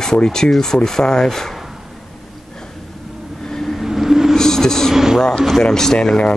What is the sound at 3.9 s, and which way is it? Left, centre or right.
Vehicle, centre.